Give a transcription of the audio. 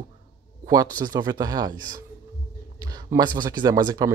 R$ 490. Mas se você quiser mais equipamento